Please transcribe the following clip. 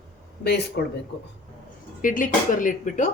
ಬೇಯಿಸ್ಕೊಳ್ಬೇಕು. ಇಡ್ಲಿ ಕುಕ್ಕರ್ಲಿ ಇಟ್ಬಿಟ್ಟು.